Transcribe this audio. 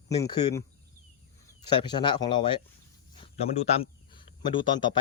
1 คืน ใส่ภาชนะของเราไว้ เรามาดูตอนต่อไป